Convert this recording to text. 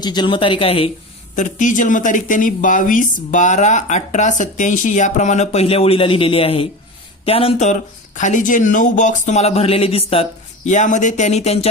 जन्मतारीख आहे, तर ती जन्मतारीख त्यांनी 22/12/1887 याप्रमाणे पहिल्या ओळीला लिहिलेली आहे. त्यानंतर खाली जे 9 बॉक्स तुम्हाला भरलेले दिसतात, यामध्ये त्यांनी त्यांच्या